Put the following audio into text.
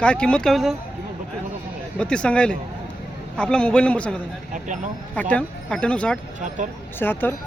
काय किंमत काय होईल दादा? 32 सांगायले. आपला मोबाईल नंबर सांगा दादा. 98. 98 98 60 76. 76.